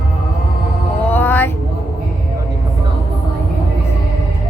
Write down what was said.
โอ้ย สวัสดีครับพี่น้อง